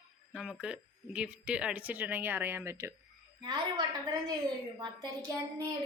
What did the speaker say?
നമുക്ക് ഗിഫ്റ്റ് അടിച്ചിട്ടുണ്ടെങ്കിൽ അറിയാൻ പറ്റും. ഞാനൊരു വട്ടത്തരം ചെയ്തു കഴിഞ്ഞു. പത്തരിക്ക് തന്നെ.